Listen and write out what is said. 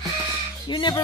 You never